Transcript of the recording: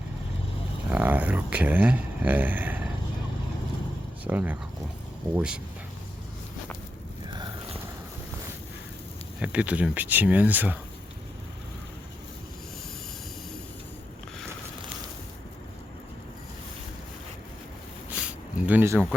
자, 이렇게 썰매 갖고 오고 있습니다. 햇빛도 좀 비치면서 눈이 좀.